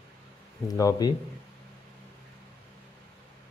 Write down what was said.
Lobby.